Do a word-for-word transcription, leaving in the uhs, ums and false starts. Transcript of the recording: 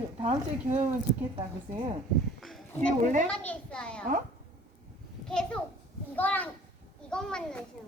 다음 주에 교회 오면 좋겠다, 그지? 근데 뒤에 올래? 궁금한 게 있어요. 어? 계속 이거랑 이것만 넣으시는.